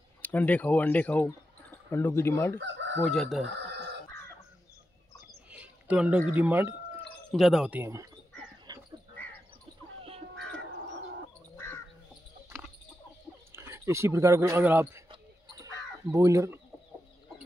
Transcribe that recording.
अंडे खाओ अंडे खाओ, अंडों की डिमांड बहुत ज़्यादा है, तो अंडों की डिमांड ज़्यादा होती है। इसी प्रकार अगर आप बॉयलर।